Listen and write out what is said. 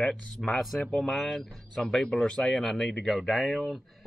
That's my simple mind. Some people are saying I need to go down.